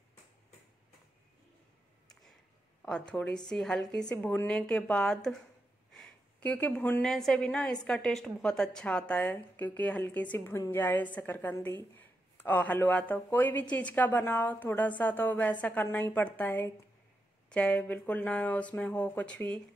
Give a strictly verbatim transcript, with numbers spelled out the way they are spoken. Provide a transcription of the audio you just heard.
और थोड़ी सी हल्की सी भूनने के बाद, क्योंकि भूनने से भी ना इसका टेस्ट बहुत अच्छा आता है, क्योंकि हल्की सी भुन जाए शकरकंदी और हलवा तो कोई भी चीज़ का बनाओ थोड़ा सा तो वैसा करना ही पड़ता है, चाहे बिल्कुल ना उसमें हो कुछ भी।